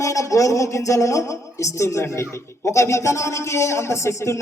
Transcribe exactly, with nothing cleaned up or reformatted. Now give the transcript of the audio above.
గోధుమ గింజలను ఇస్తుందండి. ఒక విత్తనానికి అంత శక్తి.